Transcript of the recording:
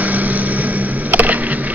(no speech)